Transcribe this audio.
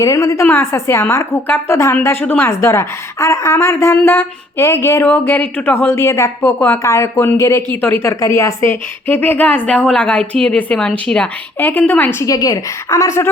গেরের মধ্যে তো মাছ আছে। আমার খুকার তো ধান্দা শুধু মাছ ধরা, আর আমার ধান্দা এ গের ও গের একটু টহল দিয়ে দেখবো কোন গেরে কি তরি তরকারি আছে। পেঁপে গাছ দেহ লাগাই থুয়ে দেশে মানসিরা, এ কিন্তু মানসিকে গের। আমার ছোটো।